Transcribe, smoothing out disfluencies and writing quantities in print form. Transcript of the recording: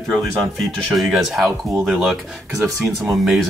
Throw these on feet to show you guys how cool they look, because I've seen some amazing